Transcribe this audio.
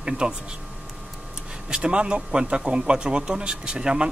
Entonces, este mando cuenta con cuatro botones que se llaman